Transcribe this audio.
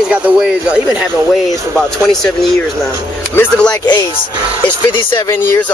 He's got the waves. He's been having waves for about 27 years now. Mr. Black Ace is 57 years